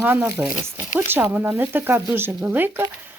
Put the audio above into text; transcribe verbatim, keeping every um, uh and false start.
Виросла. Хоча вона не така дуже велика.